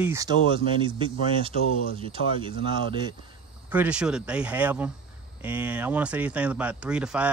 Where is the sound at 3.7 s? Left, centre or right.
Centre.